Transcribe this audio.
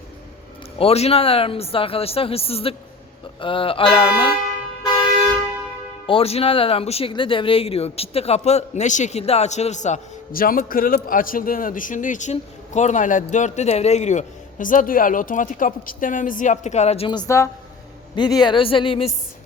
Orijinal alarmımızda arkadaşlar hırsızlık alarmı. Orijinal alarm bu şekilde devreye giriyor. Kilitli kapı ne şekilde açılırsa camı kırılıp açıldığını düşündüğü için kornayla dörtlü devreye giriyor. Hıza duyarlı otomatik kapı kilitlememizi yaptık aracımızda. Bir diğer özelliğimiz.